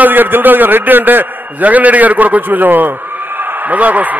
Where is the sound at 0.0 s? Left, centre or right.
Right.